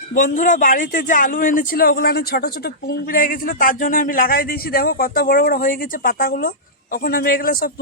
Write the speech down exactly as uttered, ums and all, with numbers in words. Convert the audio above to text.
বন্ধুরা, বাড়িতে যে আলু এনেছিল ওগুলো আমি ছোট ছোট পুং বেরিয়ে গেছিলো, তার জন্য আমি লাগাই দিয়েছি। দেখো কত বড় বড় হয়ে গেছে পাতাগুলো। তখন আমি এগুলো সব।